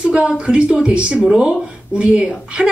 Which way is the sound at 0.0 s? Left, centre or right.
Centre.